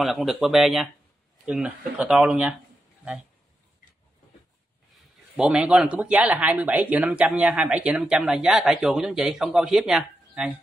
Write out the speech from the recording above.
Là con đực BB nha, chân nè rất là to luôn nha. Đây. Bộ mẹ con là có mức giá là 27 triệu 500 nha, 27 triệu 500 là giá tại chuồng của chú anh chị, không có ship nha. Đây.